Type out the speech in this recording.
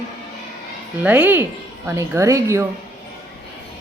લઈ અને ઘરે ગયો.